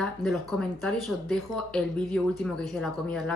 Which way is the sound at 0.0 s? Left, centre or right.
Centre.